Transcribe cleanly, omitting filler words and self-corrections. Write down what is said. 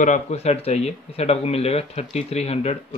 अगर आपको सेट चाहिए, ये सेट आपको मिल जाएगा 3300।